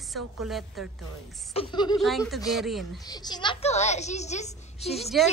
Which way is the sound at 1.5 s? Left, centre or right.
Centre.